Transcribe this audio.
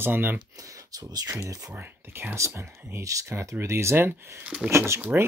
On them. That's what was traded for the Caspan. And he just kind of threw these in, which is great.